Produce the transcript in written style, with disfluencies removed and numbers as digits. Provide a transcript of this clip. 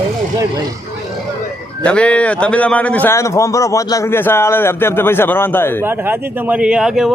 તમે તબેલા માટેની સહાયનું ફોર્મ ભરો, 5 લાખ રૂપિયા સહાય આલે, હપ્તે હપ્તે પૈસા ભરવાના થાય. વાત સાચી તમારી, એ આગે.